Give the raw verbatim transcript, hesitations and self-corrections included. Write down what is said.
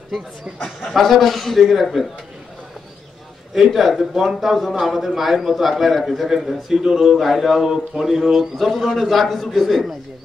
পাশাপাশি কি দেখে রাখবেন এইটা যে বনটাও যেন আমাদের মায়ের মতো আগলায় রাখে। যেখানে সিডর হোক, আইলা হোক, ফণি হোক, যত ধরনের যা কিছু গেছে।